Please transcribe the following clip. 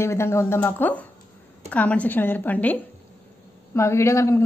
ఏ విధంగా ఉందో మాకు కామెంట్ సెక్షన్లో తెలపండి. మా వీడియో కనుక మీకు